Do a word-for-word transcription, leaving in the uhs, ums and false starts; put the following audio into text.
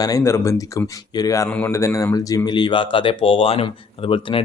നിർബന്ധിക്കും. ഈ ഒരു കാരണം കൊണ്ട് തന്നെ നമ്മൾ ജിമ്മിൽ ലീവാക്കാതെ പോവാനും അതുപോലെ തന്നെ.